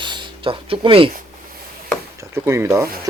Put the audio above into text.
자, 쭈꾸미. 자, 쭈꾸미입니다.